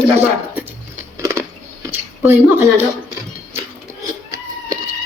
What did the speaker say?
แบบว่า เปื่อยเหมาะขนาดแล้ว